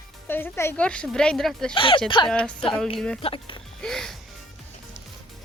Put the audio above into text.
To jest najgorszy brainrot na świecie, teraz robimy. Tak.